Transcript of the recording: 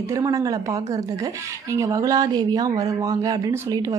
திருமணங்களை பார்க்கறதுக்கு நீங்கள் வகுலாதேவியாக வருவாங்க அப்படின்னு சொல்லிட்டு.